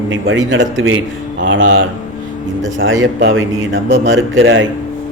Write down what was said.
உன்னை வழி நடத்துவேன். ஆனால் இந்த சாயப்பாவை நீ நம்ப மறுக்கிறாய்.